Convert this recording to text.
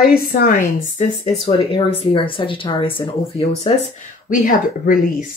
Signs. This is what Aries, Leo, Sagittarius, and Ophiuchus. We have release.